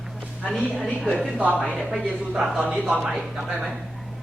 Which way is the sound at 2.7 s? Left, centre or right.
Centre.